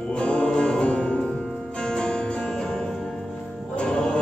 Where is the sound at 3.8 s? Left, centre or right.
Centre.